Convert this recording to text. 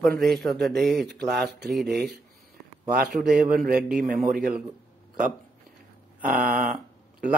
Open race of the day is Class 3 race, Vasudevan Reddy Memorial Cup.